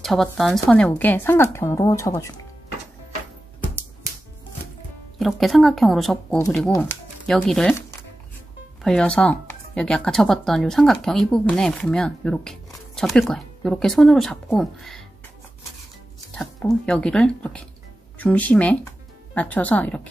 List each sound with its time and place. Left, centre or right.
0.0 s a woman's voice: centre
5.2 s speech: centre
8.8 s speech: centre
16.3 s speech: centre